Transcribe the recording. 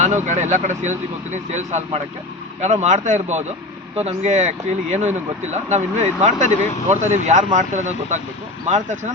ನಾನು ಕಡೆ ಎಲ್ಲ ಕಡೆ ಸೇಲ್ಸಿಗೆ ಹೋಗ್ತೀನಿ, ಸೇಲ್ಸ್ ಸಾಲ್ವ್ ಮಾಡೋಕ್ಕೆ ಯಾರೋ ಮಾಡ್ತಾ ಇರ್ಬೋದು. ಸೊ ನಮಗೆ ಆ್ಯಕ್ಚುಲಿ ಏನು ಗೊತ್ತಿಲ್ಲ. ನಾವು ಇನ್ನೂ ಇದು ಮಾಡ್ತಾ ಇದೀವಿ, ನೋಡ್ತಾ ಇದೀವಿ, ಯಾರು ಮಾಡ್ತಾರೆ ಅನ್ನೋದು ಗೊತ್ತಾಗಬೇಕು. ಮಾಡಿದ ತಕ್ಷಣ.